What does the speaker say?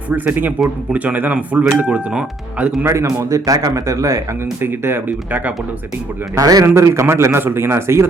Full செட்டிங்கை போட்டு முடிச்சோடனே தான் நம்ம ஃபுல் வெல்டு கொடுத்தணும். அதுக்கு முன்னாடி நம்ம வந்து டேக்கா மெத்தடில் அங்கிட்ட இங்கிட்ட அப்படி டேக்கா போட்டு செட்டிங் போட்டுக்க வேண்டியது. நிறைய நண்பர்கள் கமெண்ட்ல என்ன சொல்றீங்கன்னா, செய்யற